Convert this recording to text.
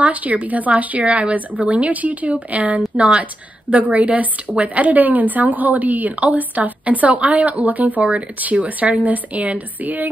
Last year, because last year I was really new to YouTube and not the greatest with editing and sound quality and all this stuff. And so I'm looking forward to starting this and seeing